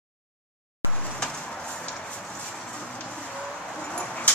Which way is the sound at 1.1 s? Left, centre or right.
Centre.